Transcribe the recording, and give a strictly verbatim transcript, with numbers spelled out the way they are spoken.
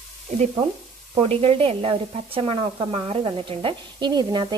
ഇതിപ്പം പൊടികളുടെ എല്ലാം ഒരു പച്ചമണമൊക്കെ മാറി വന്നിട്ടുണ്ട്. ഇനി ഇതിനകത്ത്